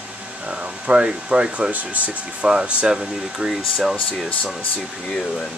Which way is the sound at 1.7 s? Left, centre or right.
Right.